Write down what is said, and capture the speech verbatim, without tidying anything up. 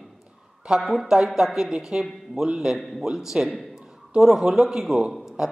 ঠাকুর তাই তাকে দেখে বললেন, বলছেন, তোর হলো কি গো?